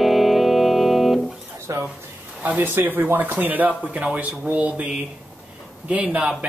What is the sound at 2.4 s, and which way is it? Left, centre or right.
Speech, right.